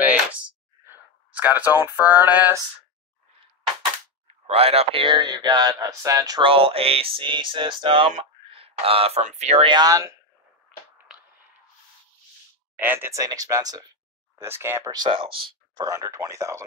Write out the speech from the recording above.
Space. It's got its own furnace. Right up here, you've got a central AC system from Furrion. And it's inexpensive. This camper sells for under $20,000.